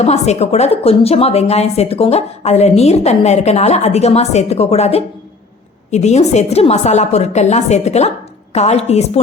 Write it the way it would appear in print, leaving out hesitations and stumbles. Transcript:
அதிகமாக சேர்க்கக்கூடாது, கொஞ்சமாக வெங்காயம் சேர்த்துக்கோங்க. அதில் நீர்த்தன்மை இருக்கனால அதிகமாக சேர்த்துக்கக்கூடாது. இதையும் சேர்த்துட்டு மசாலா பொருட்கள்லாம் சேர்த்துக்கலாம். 1/4 டீஸ்பூன்.